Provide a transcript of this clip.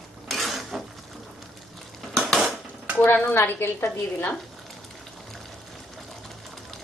কোরানো নারিকেলটা দিয়ে দিলাম।